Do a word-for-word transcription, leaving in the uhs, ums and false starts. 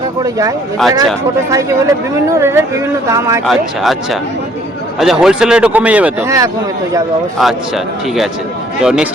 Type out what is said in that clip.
করে যায়। এছাড়া আচ্ছা। ছোট সাইজে হলে বিভিন্ন রেটের বিভিন্ন দাম আছে। আচ্ছা আচ্ছা আচ্ছা হোলসেল রেটও কমে যাবে তো? হ্যাঁ, কমে তো যাবে অবশ্যই। আচ্ছা, ঠিক আছে, তো নেক্সট।